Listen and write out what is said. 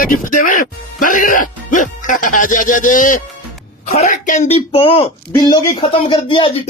Gift दे मैं बाहर निकल। आजा आजा आजा। अरे कैंडी पो बिल्लो की खत्म कर दिया।